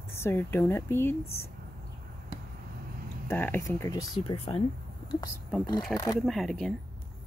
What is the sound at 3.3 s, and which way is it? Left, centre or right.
Speech, centre.